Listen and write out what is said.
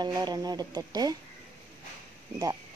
ഒരെണ്ണം എടുത്തിട്ട് ഇതാ.